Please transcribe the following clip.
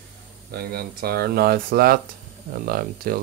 Laying the entire knife flat, and I'm tilting.